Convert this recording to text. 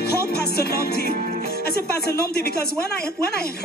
Called Pastor Nomthi. I said, Pastor Nomthi, because when I